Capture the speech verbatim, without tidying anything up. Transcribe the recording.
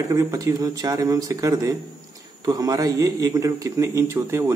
करके पच्चीस दशमलव चार एम एम से कर दें तो हमारा ये एक मीटर में कितने इंच होते हैं वो।